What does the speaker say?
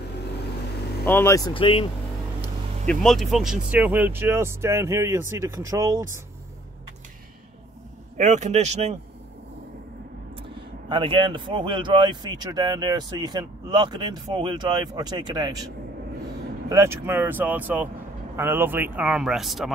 All nice and clean. You have multifunction steering wheel just down here. You'll see the controls. Air conditioning. And again, the four-wheel drive feature down there, so you can lock it into four-wheel drive or take it out. Electric mirrors also, and a lovely armrest, I might